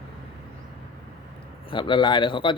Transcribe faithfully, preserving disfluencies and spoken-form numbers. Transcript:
ครับละลายแล้วเขาก็